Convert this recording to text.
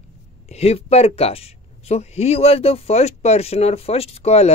Hipparchus. So he was the first person or first scholar.